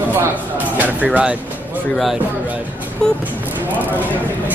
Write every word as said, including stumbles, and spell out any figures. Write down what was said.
You got a free ride. Free ride, free ride. Boop.